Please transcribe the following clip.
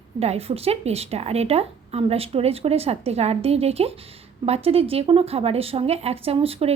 Dry ফ্রুটসের পেস্টটা। আর এটা আমরা স্টোরেজ করে 7 থেকে 8 দিন রেখে বাচ্চাদের যে কোনো খাবারের সঙ্গে 1 চামচ করে।